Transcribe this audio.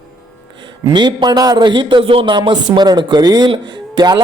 मीपणा रहित जो नामस्मरण करील त्याला.